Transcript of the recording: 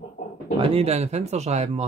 Manni, deine Fensterscheiben machen.